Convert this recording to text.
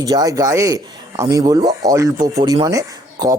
যায় গায়ে, আমি বলবো অল্প পরিমাণে।